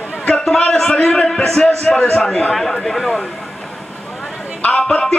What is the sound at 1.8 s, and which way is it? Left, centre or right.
Speech, left.